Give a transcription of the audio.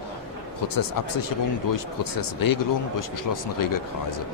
Prozessabsicherung durch Prozessregelung, durch geschlossene Regelkreise.